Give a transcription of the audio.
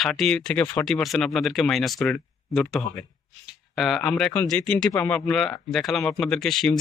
30 থেকে 40% আপনাদেরকে মাইনাস করে ধরতে হবে। আমরা এখন যে তিনটি পাম্প আপনারা দেখালাম আপনাদেরকে, শিমজি।